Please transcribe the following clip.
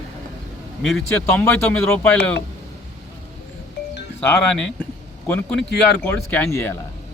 మీరు ఇచ్చే 99 రూపాయలు సారాని కొనుక్కుని QR code scan చేయాలా?